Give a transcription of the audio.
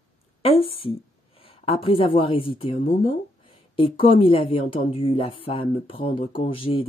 Ainsi, après avoir hésité un moment, et comme il avait entendu la femme prendre congé.